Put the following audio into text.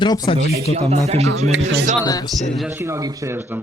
Dropsa dziwko tam na tym monitorze. Że ci nogi przejeżdżam.